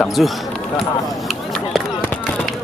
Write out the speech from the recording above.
挡住。